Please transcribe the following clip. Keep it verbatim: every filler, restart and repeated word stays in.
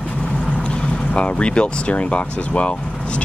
Uh, rebuilt steering box as well.